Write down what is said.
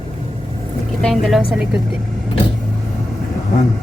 Hindi kita yung dalawa sa likod eh. Ayan.